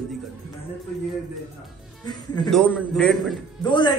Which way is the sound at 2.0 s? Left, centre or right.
Centre.